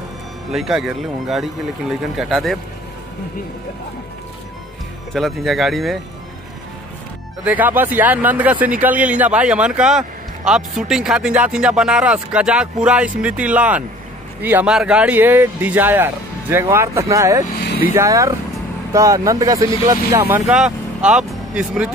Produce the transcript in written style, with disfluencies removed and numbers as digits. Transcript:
लड़का घेर ले गाड़ी के, लेकिन लड़कन के हटा दे। चलत हिंजा गाड़ी में। तो देखा बस यार नंदगढ़ से निकल गई हिंजा भाई हमन का। अब शूटिंग खातिर जात हिंजा बनारस कजाकपुरा स्मृति लॉन। ये हमार गाड़ी है डिजायर, जगवार तो ना है डिजायर। तो नंदगढ़ से निकलत हिंजा हमन का अब स्मृति।